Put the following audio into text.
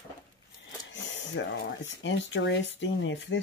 So it's interesting if this